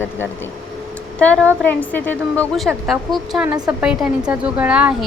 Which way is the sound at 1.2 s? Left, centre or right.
Centre.